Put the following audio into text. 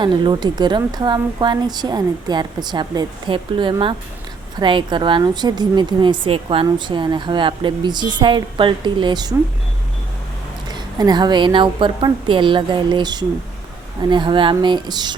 અને લોઢી ગરમ થવા મૂકવાની છે અને ત્યાર પછી આપણે થેપલું એમાં ફ્રાય કરવાનું છે, ધીમે ધીમે શેકવાનું છે. અને હવે આપણે બીજી સાઈડ પલટી લેશું અને હવે એના ઉપર પણ તેલ લગાવી લેશું. અને હવે અમે